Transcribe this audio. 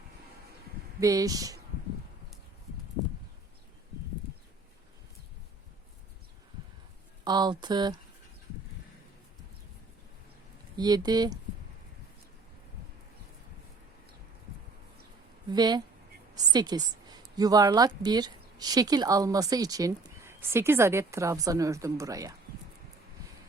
5, 6, 7 ve 8. Yuvarlak bir şekil alması için 8 adet trabzan ördüm buraya.